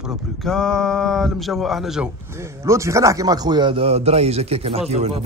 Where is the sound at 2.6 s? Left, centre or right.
Centre.